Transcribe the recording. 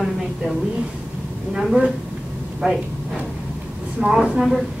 Want to make the least number, like the smallest number.